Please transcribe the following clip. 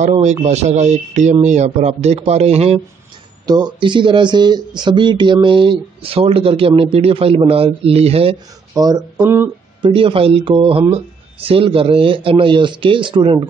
रहा हूँ, एक भाषा का एक TMA यहाँ पर आप देख पा रहे हैं। तो इसी तरह से सभी TMA sold करके हमने PDF file बना ली है और उन PDF file को हम सेल कर रहे हैं NIOS के स्टूडेंट।